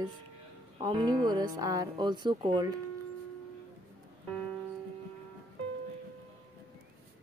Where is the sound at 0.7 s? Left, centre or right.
Centre.